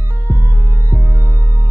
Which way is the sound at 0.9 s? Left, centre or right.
Right.